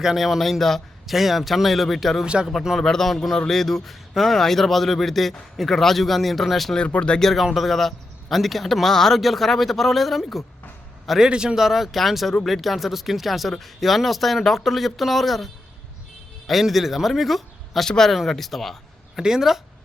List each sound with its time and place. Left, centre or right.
0.0 s a man's voice: centre
2.2 s speech: centre
2.7 s a man's voice: centre
6.7 s speech: left
7.5 s a man's voice: centre
11.2 s a man's voice: centre
16.5 s a man's voice: centre
19.2 s speech: centre